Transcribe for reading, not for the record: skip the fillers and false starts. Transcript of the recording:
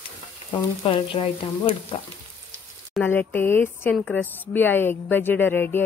Brown കളറായിട്ടാകുമ്പോൾ എടുക്കാം. നല്ല taste and ക്രിസ്പിയായ egg ബജിയുടെ ready.